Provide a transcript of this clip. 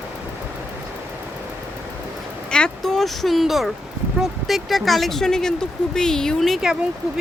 এত সুন্দর, প্রত্যেকটা কালেকশনই কিন্তু খুবই ইউনিক এবং খুবই।